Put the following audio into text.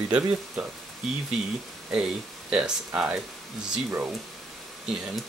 www.evasi0n.